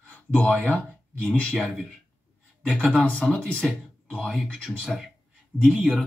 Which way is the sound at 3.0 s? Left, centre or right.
Left.